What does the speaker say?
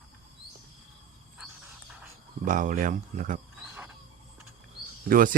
บ่าวแหลมนะครับ หรือว่า